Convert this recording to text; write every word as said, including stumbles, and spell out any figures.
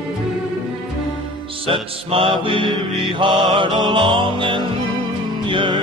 Sets my weary heart a longing.